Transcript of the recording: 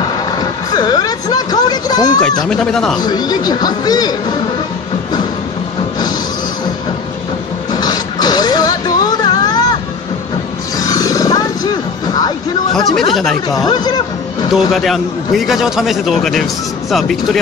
痛烈な攻撃だ。今回ダメダメだな。追撃発生。これはどうだ。初めてじゃないか。動画でV ガチャを試す動画でさ、ビクトリア。